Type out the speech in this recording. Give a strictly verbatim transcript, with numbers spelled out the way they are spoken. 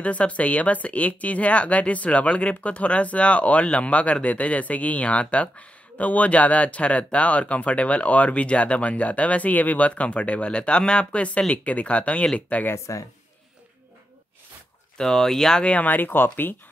तो सब सही है, बस एक चीज़ है, अगर इस रबड़ ग्रिप को थोड़ा सा और लंबा कर देते जैसे कि यहाँ तक, तो वो ज़्यादा अच्छा रहता और कंफर्टेबल और भी ज़्यादा बन जाता है। वैसे ये भी बहुत कंफर्टेबल है। तो अब मैं आपको इससे लिख के दिखाता हूँ ये लिखता कैसा है। तो ये आ गई हमारी कॉपी।